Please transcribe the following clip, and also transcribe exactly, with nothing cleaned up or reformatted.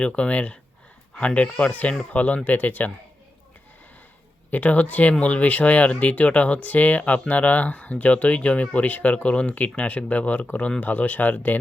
রকমের hundred percent ফলন পেতে চান। এটা হচ্ছে মূল বিষয়। আর দ্বিতীয়টা হচ্ছে, আপনারা যতই জমি পরিষ্কার করুন, কীটনাশক ব্যবহার করুন, ভালো সার দেন।